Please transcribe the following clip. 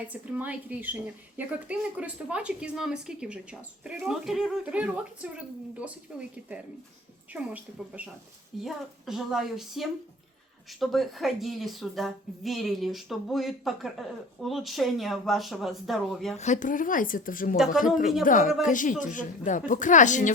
Приймають рішення. Як активний користувач, який з нами скільки вже часу? 3 роки? Ну, 3 роки. 3 роки — це вже досить великий термін. Що можете побажати? Я желаю всем, чтобы ходили сюда, верили, что будет улучшение вашего здоровья. Хай проривається то вже мова. Так оно у меня Да, кажіть прорывается тоже. уже. Да, покращення.